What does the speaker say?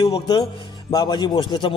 फक्त बाबाजी भोसलेचा.